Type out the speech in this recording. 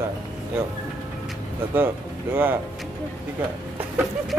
Yuk. 1, 2, 3.